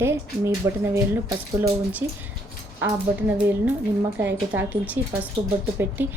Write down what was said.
మీ బొటనవేలును పసుపులో ఉంచి ఆ బొటనవేలును నిమ్మకాయకు తాకించి పసుపు బొట్టు పెట్టి.